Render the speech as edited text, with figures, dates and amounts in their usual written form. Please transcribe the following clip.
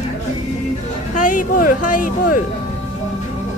하이볼, 하이볼.